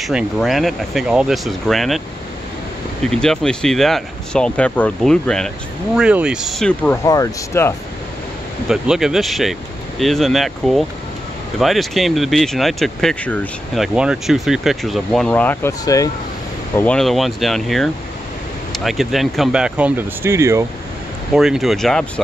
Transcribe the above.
Granite. I think all this is granite. You can definitely see that salt and pepper or blue granite. It's really super hard stuff. But look at this shape. Isn't that cool? If I just came to the beach and I took pictures, like one or two, three pictures of one rock, let's say, or one of the ones down here, I could then come back home to the studio or even to a job site.